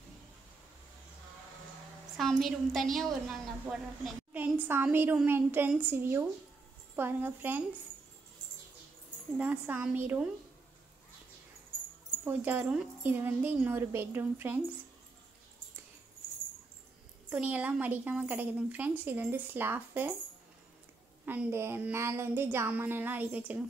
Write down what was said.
சாமி ரூம் தனியாக ஒரு நாள் நான் போடுறேன் ஃப்ரெண்ட்ஸ். ஃப்ரெண்ட்ஸ், சாமி room entrance view பாருங்கள் ஃப்ரெண்ட்ஸ். இதுதான் சாமி ரூம், பூஜா ரூம். இது வந்து இன்னொரு பெட்ரூம் ஃப்ரெண்ட்ஸ். துணியெல்லாம் மடிக்காமல் கிடக்குதுங்க ஃப்ரெண்ட்ஸ். இது வந்து ஸ்லாஃபு அண்டு மேலே வந்து ஜாமானெல்லாம் அடுக்கி வச்சுருங்க.